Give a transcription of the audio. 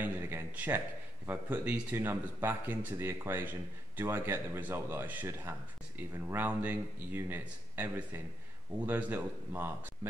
It again, check. If I put these two numbers back into the equation, do I get the result that I should have? Even rounding, units, everything, all those little marks.